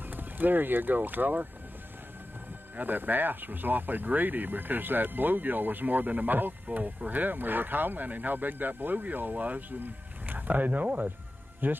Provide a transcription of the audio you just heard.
There you go, feller. Yeah, that bass was awfully greedy because that bluegill was more than a mouthful for him. We were commenting how big that bluegill was, and I know it. Just